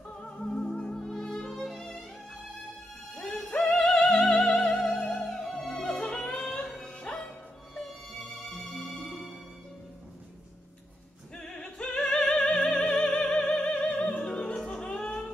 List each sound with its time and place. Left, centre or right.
0.2 s music: centre
3.4 s music: left; by 5.9 s centre
5.9 s music: left
6.6 s music: centre
9.0 s music: centre
11.3 s opera: centre
14.6 s music: centre